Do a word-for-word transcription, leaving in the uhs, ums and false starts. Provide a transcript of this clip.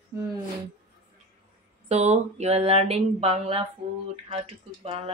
Hmm. So you are learning Bangla food, how to cook Bangla.